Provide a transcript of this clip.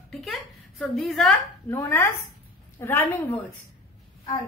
ठीक है, so these are known as rhyming words.